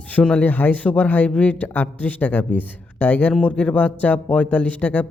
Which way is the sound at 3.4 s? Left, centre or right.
Left.